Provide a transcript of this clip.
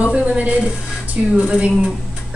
Both are limited to living.